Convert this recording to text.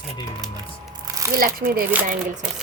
ఇవి లక్ష్మీదేవి బ్యాంగిల్స్.